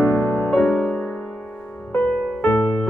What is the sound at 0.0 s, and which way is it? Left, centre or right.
Music, left.